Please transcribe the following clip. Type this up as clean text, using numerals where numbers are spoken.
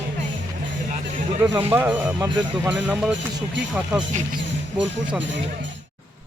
দুটো নাম্বার, আমাদের দোকানের নাম্বার হচ্ছে সুখী কাঁথা স্টিচ, বোলপুর শান্তিনিকেতন।